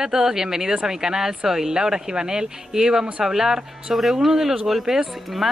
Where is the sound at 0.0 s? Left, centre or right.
Centre.